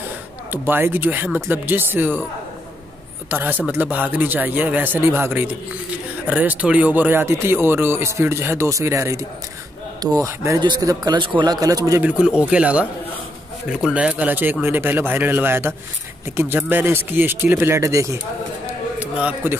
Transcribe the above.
तो बाइक जो है मतलब जिस तरह से मतलब भागनी चाहिए वैसे नहीं भाग रही थी, रेस थोड़ी ओवर हो जाती थी और स्पीड जो है 200 ही रह रही थी। तो मैंने जो इसका जब क्लच खोला, क्लच मुझे बिल्कुल ओके लगा, बिल्कुल नया क्लच है, एक महीने पहले भाई ने डलवाया था। लेकिन जब मैंने इसकी ये स्टील प्लेट देखी तो मैं आपको दिखा।